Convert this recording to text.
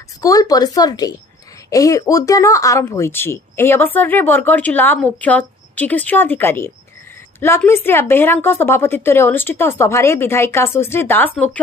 School ପରିସରରେ ଏହି ଉଦ୍ୟାନ ଆରମ୍ଭ ହୋଇଛି। ଏହି ଅବସରରେ ବରଗଡ଼ ଜିଲ୍ଲା ମୁଖ୍ୟ ଚିକିତ୍ସାଧିକାରୀ ଲକ୍ଷ୍ମୀଶ୍ରିୟା ବେହେରାଙ୍କ ସଭାପତିତ୍ୱରେ ଅନୁଷ୍ଠିତ ସଭାରେ ବିଧାୟିକା ସୁଶ୍ରୀ ଦାସ ମୁଖ୍ୟ।